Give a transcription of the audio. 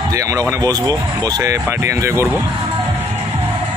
যে আমরা ওখানে বসবো, বসে পার্টি এনজয় করব।